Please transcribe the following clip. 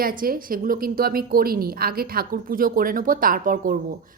আছে, সেগুলো কিন্তু আমি করিনি। আগে ঠাকুর পুজো করে নেবো, তারপর করব।